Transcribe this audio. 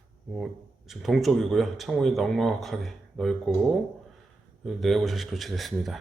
뭐 지금 동쪽이고요. 창문이 넉넉하게 넓고 내부 샤시 교체됐습니다.